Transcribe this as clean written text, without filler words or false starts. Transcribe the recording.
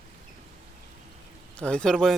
हयसर.